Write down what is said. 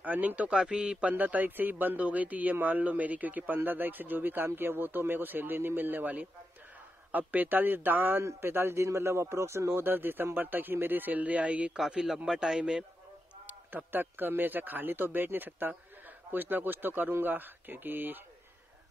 Earning तो काफ़ी 15 तारीख से ही बंद हो गई थी, ये मान लो मेरी, क्योंकि 15 तारीख से जो भी काम किया वो तो मेरे को सैलरी नहीं मिलने वाली। अब 45 दिन मतलब अप्रोक्स 9-10 दिसंबर तक ही मेरी सैलरी आएगी। काफ़ी लंबा टाइम है, तब तक मैं ऐसे खाली तो बैठ नहीं सकता, कुछ ना कुछ तो करूँगा, क्योंकि।